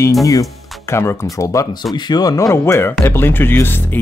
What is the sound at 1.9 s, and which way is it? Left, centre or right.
Speech, left.